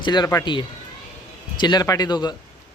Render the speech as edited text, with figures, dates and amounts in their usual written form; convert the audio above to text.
चिल्लर पार्टी आहे, चिल्लर पार्टी दोघं.